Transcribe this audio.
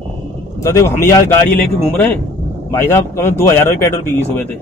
तो देखो हम यार गाड़ी लेके घूम रहे हैं भाई साहब, कम 2000 रुपये पेट्रोल पी गई सुबह थे।